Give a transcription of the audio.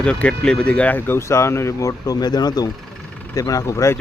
જો કેટલી બધી ગાય, ગૌશાળાનું મોટું મેદાન હતું તે પણ આખું ભરાઈ.